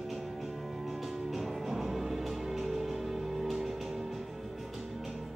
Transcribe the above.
(no speech)